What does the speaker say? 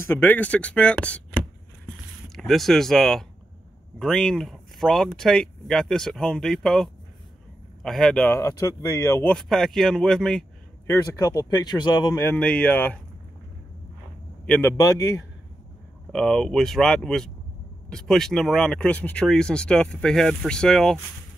The biggest expense, this is green FrogTape. Got this at Home Depot. I took the Wolf Pack in with me. Here's a couple pictures of them in the buggy. Was just pushing them around the Christmas trees and stuff that they had for sale.